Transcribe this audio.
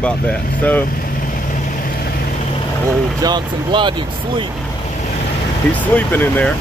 About that. So old Johnson Vlagic sleep. He's sleeping in there.